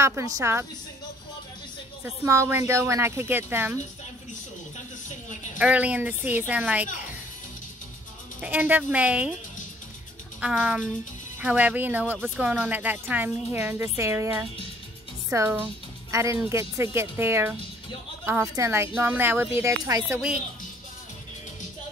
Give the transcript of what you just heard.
Stop and Shop. It's a small window when I could get them early in the season, like the end of May. However, you know what was going on at that time here in this area. So I didn't get to get there often. Like normally I would be there twice a week.